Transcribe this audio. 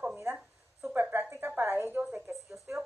Comida súper práctica para ellos, de que si yo estoy